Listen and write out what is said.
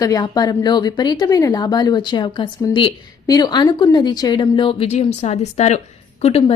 వ్యాపారంలో విపరీతమైన లాభాలు వచ్చే అవకాశం ఉంది. మీరు అనుకున్నది చేయడంలో విజయం సాధిస్తారు. కుటుంబ